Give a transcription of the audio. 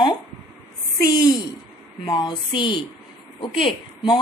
Mausi, Mausi. Okay.